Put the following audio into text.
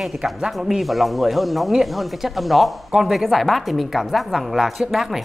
Thì cảm giác nó đi vào lòng người hơn, nó nghiện hơn cái chất âm đó. Còn về cái giải bass thì mình cảm giác rằng là chiếc DAC này.